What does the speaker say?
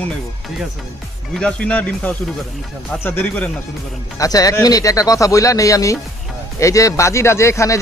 ঠিক আছে ভাই, বুঝা শুই না ডিম খাওয়া শুরু করেন। আচ্ছা দেরি করেন না, শুরু করেন। আচ্ছা এক মিনিট, একটা কথা বইলা নেই আমি। এই যে বাজিটা যে এখানে।